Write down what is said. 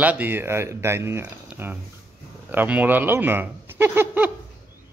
ला दी dining मोड़ा लो ना।